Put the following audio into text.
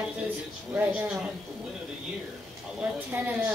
Right now. We're 10-0.